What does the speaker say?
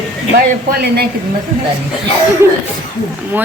બાએ ફોલી નાખી મસાલાની.